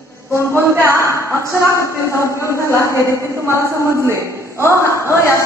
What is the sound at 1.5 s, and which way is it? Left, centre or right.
A woman's voice, left.